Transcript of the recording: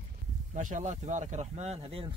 ما شاء الله تبارك الرحمن. هذين.